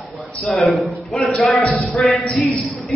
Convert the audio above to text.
So one of Jairus' friends, he's